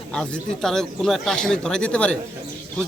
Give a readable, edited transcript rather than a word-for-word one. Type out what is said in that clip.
আর যদি তারা কোনো একটা আসামি ধরাই দিতে পারে।